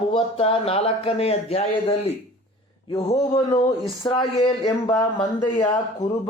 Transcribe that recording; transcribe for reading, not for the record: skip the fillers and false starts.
34ನೇ ಅಧ್ಯಾಯದಲ್ಲಿ ಯೆಹೋವನು ಇಸ್ರಾಯೇಲ್ ಎಂಬ ಮಂದೆಯ ಕುರುಬ.